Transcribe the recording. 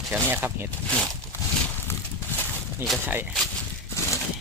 แถวเนี้ยครับเห็ดนี่ นี่ก็ใช่